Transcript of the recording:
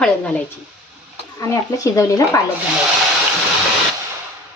हळद घालायची आणि आपलं शिजवलेलं पालक घालायचं.